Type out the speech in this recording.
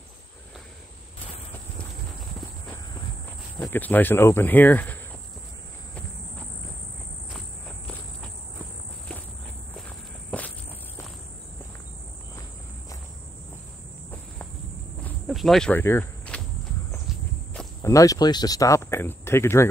It gets nice and open here. It's nice right here. A nice place to stop and take a drink.